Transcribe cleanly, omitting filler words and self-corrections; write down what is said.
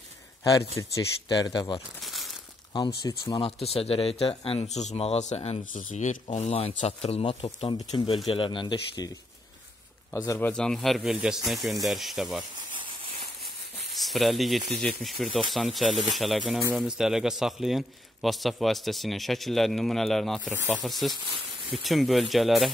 Hər cür çeşidlərdə var. Hamısı 3 manatdır. Sədərəkdə ən ucuz mağaza, ən ucuz yer, onlayn çatdırılma, topdan bütün bölgələrlə də işləyirik. Azərbaycanın hər bölgəsinə göndəriş də var. 050 771 93 55 əlaqə nömrəmizdə əlaqə saxlayın. WhatsApp vasitəsilə şəkillərini, nümunələrini atırıq, baxırsınız. Bütün bölgələrə.